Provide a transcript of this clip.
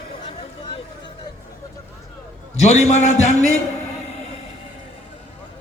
জরিমানা দেননি।